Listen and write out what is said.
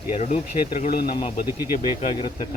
ಎರಡೂ ಕ್ಷೇತ್ರಗಳು ನಮ್ಮ ಬದುಕಿಗೆ ಬೇಕಾಗಿರತಕ್ಕಂಥ.